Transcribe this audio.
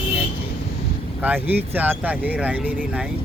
काहीच आता हे राहिलेली नाही.